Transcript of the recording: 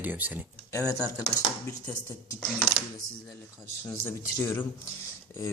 Diyorum seni. Evet arkadaşlar, bir test ettik videosuyla sizlerle karşınızda bitiriyorum.